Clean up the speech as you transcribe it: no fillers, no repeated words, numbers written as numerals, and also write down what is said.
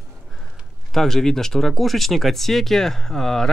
Также видно, что ракушечник, отсеки.